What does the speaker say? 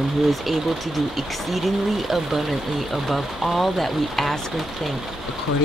Who is able to do exceedingly abundantly above all that we ask or think, according